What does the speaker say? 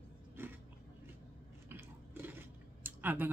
I think.